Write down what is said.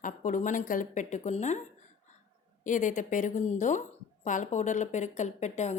అప్పుడు మనం కలిపి పెట్టుకున్న ఏదైతే పెరుగుందో, పాల పౌడర్లో పెరుగు కలిపి పెట్టాము.